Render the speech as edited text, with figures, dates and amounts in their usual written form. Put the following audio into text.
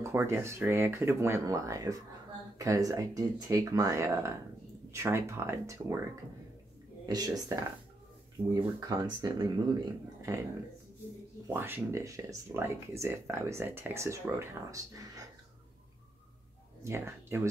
Record yesterday. I could have went live because I did take my tripod to work. It's just that we were constantly moving and washing dishes, like as if I was at Texas Roadhouse. Yeah, it was.